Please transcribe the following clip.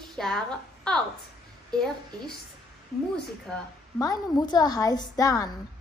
Jahre alt. Er ist Musiker. Meine Mutter heißt Dan.